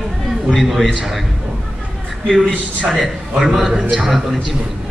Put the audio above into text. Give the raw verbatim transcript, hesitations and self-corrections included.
우리 노회 자랑이고 특별히 우리 시찰에 얼마나 큰 자랑거리인지 모릅니다.